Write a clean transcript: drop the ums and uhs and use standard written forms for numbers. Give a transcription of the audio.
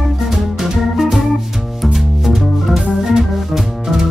(no speech)